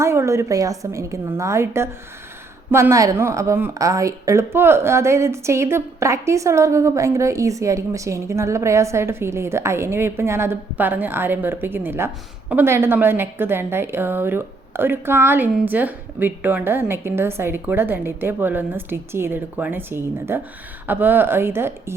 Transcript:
ഉള്ളൊരു പ്രയാസം എനിക്ക് നന്നായിട്ട് വന്നായിരുന്നു. അപ്പം എളുപ്പം, അതായത് ഇത് ചെയ്ത് പ്രാക്ടീസ് ഉള്ളവർക്കൊക്കെ ഭയങ്കര ഈസി ആയിരിക്കും. പക്ഷേ എനിക്ക് നല്ല പ്രയാസമായിട്ട് ഫീൽ ചെയ്ത്. എനിവേ ഇപ്പം ഞാനത് പറഞ്ഞ് ആരെയും വെറുപ്പിക്കുന്നില്ല. അപ്പം വേണ്ട നമ്മൾ നെക്ക് വേണ്ട ഒരു കാലിഞ്ച് വിട്ടുകൊണ്ട് നെക്കിന്റെ സൈഡിൽ കൂടെ വേണ്ട ഇതേപോലെ ഒന്ന് സ്റ്റിച്ച് ചെയ്തെടുക്കുകയാണ് ചെയ്യുന്നത്. അപ്പോൾ ഇത്.